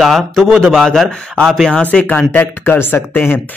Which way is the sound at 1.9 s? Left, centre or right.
Left.